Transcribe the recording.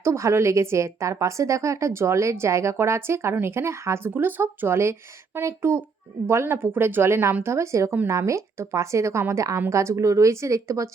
ভালো লেগেছে। তার পাশে দেখো একটা জলের জায়গা করা আছে, কারণ এখানে হাঁসগুলো সব জলে, মানে একটু বলে না পুকুরের জলে নামতে হবে, সেরকম নামে। তো পাশে দেখো আমাদের আম গাছগুলো রয়েছে, দেখতে পাচ্ছ।